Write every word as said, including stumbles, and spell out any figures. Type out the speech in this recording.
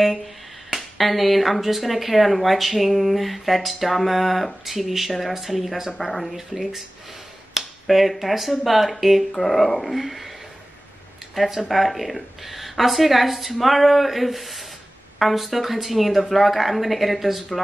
And then I'm just gonna carry on watching that Dharma T V show that I was telling you guys about on Netflix. But that's about it, girl. That's about it. I'll see you guys tomorrow if I'm still continuing the vlog. I'm gonna edit this vlog.